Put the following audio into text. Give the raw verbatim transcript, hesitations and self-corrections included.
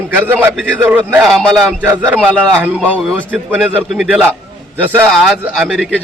कर्जमाफीची जरूरत नाही आम्हाला. आमच्या जर मालाला हमीभाव व्यवस्थितपणे जर तुम्ही दिला, जसं आज अमेरिकेच्या.